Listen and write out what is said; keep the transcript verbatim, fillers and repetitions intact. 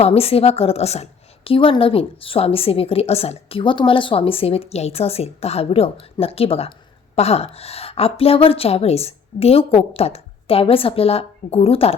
स्वामी सेवा करत असाल किंवा नवीन स्वामी सेवेकरी असाल किंवा तुम्हाला स्वामी सेवेत यायचं असेल तर हा व्हिडिओ नक्की बघा. पहा, आपल्यावर ज्यावेळेस देव कोपतात त्यावेळेस आपल्याला गुरु तारतात.